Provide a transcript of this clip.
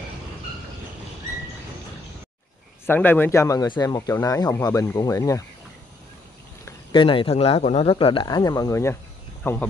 Sẵn đây Nguyễn cho mọi người xem một chậu nái hồng Hòa Bình của Nguyễn nha. Cây này thân lá của nó rất là đã nha mọi người nha. Hồng Hòa.